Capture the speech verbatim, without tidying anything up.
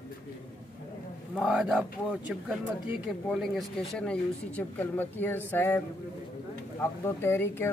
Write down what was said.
मादा चिपकलमती के polling station है, यूसी चिपकलमती है साहब हक दो तहरीक।